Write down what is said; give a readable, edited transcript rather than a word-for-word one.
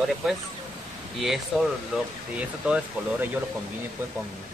Pues, y eso todo es colores, yo lo combine pues con.